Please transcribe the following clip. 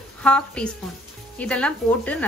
Half teaspoon இதெல்லாம் போட்டு.